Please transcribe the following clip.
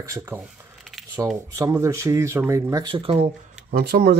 Mexico. So some of their sheaths are made in Mexico. On some of